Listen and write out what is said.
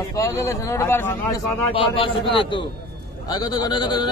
পাওয়া গেলে 1200 বিঘাইতো। আর কত?